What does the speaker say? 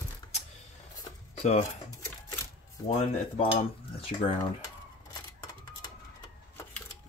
So one at the bottom, that's your ground.